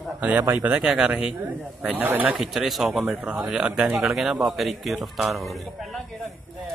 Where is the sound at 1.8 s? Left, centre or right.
Right.